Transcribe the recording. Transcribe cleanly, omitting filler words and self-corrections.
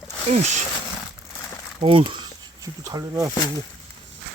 으이씨. 어우, 집도 잘 내려놨었는데.